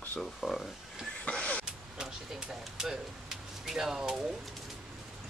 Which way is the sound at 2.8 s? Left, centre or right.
Centre.